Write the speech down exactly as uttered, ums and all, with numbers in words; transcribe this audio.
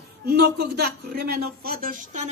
Но когда кременов фадыштан.